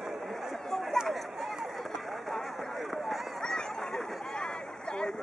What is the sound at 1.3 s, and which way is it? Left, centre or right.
Run, centre.